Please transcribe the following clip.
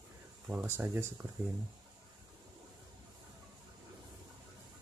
Poles aja seperti ini.